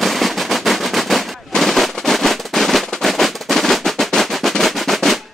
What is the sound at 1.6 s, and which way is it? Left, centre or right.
Firecracker, centre.